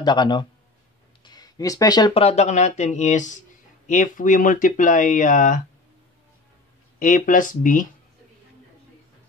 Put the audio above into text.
Ano? Yung special product natin is if we multiply A plus B.